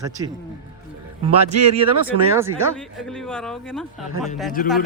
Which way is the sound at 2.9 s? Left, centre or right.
Centre.